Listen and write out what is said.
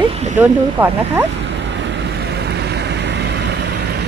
เดี๋ยวเดินดูก่อนนะคะ